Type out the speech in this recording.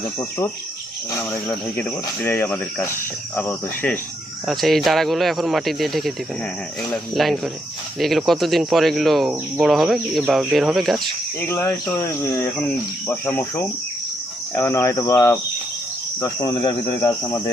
প্রস্তুত। এখন আমরা এগুলো ঢেকে দেবো, দিলেই আমাদের কাজ আপাতত শেষ। আচ্ছা, এই দাঁড়াগুলো এখন মাটি দিয়ে ঢেকে দিবেন? হ্যাঁ, এগুলো এখন লাইন করে। এগুলো কতদিন পর এগুলো বড় হবে বা বের হবে গাছ? এগুলো তো এখন বর্ষা মৌসুম, এখন হয়তো বা 10-15 দিনের ভিতরে গাছ আমাদের।